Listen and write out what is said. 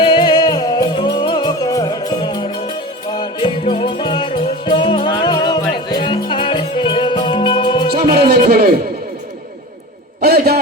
શા માટે નહીં ખોલે? અરે.